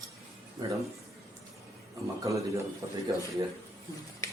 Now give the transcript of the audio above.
Madam, மக்கள் அதிகாரம் பத்திரிகை ஆசிரியர்.